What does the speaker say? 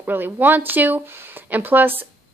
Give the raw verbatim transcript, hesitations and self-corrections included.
Really want to. And plus,